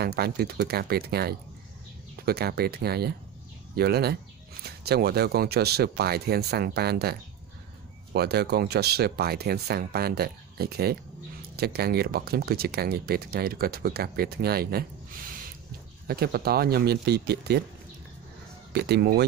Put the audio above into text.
班គឺធ្វើការពេលថ្ងៃធ្វើការពេលថ្ងៃណាយល់ទេណាចឹង我的工作是白天上班的。我的工作是白天上班的。 OK ចឹងការងាររបស់ខ្ញុំគឺជាការងារពេលថ្ងៃឬក៏ធ្វើការពេលថ្ងៃណា។ OK បន្តខ្ញុំមានពីរពាក្យទៀតពាក្យទី1។